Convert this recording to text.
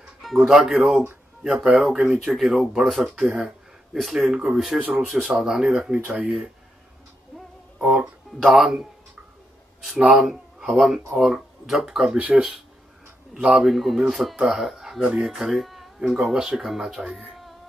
गुदा के रोग या पैरों के नीचे के रोग बढ़ सकते हैं, इसलिए इनको विशेष रूप से सावधानी रखनी चाहिए और दान, स्नान, हवन और जप का विशेष लाभ इनको मिल सकता है। अगर ये करें, इनको अवश्य करना चाहिए।